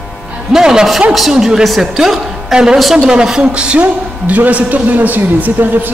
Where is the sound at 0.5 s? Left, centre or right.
Centre.